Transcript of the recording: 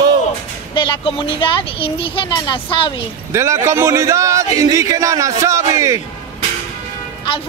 De la comunidad indígena Nasabi. De la comunidad indígena Nasabi. Al